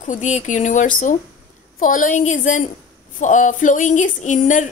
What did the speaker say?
खुद ही एक यूनिवर्स हूँ। Flowing is inner.